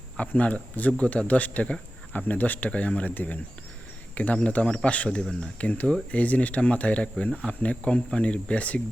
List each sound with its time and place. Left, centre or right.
0.2 s speech: left